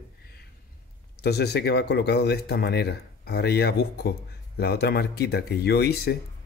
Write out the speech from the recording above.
Entonces sé que va colocado de esta manera. Ahora ya busco la otra marquita que yo hice.